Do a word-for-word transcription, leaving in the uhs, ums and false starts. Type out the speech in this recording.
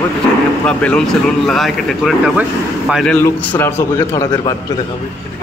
पीछे पूरा balloon salon लगा के डेकोरेट करबै। फाइनल लुक्स और सबके थोड़ा देर बाद में देखाबै।